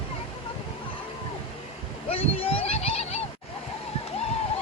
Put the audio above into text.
Ay, ano yan?